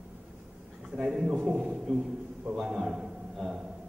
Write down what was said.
I said, I didn't know what to do for 1 hour.